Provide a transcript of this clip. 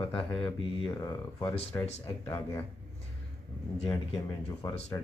पता है अभी forest rights act आ गया J&K में, जो फॉरेस्ट राइट्स।